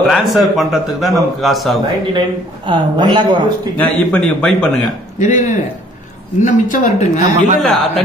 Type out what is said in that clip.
Transfer பண்றதுக்கு தான் நமக்கு காசு ஆகும். 99 1 lakh வரும். இப்போ நீங்க பை பண்ணுங்க. இரு, இரு, இரு. இன்னும் மிச்சம் வரட்டுங்க. இல்ல இல்ல.